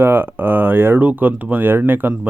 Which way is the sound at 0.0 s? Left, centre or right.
Right.